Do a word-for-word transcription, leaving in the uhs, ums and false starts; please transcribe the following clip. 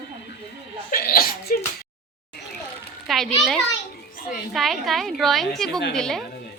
काय दिलंय? काय काय ड्रॉइंगची बुक दिले?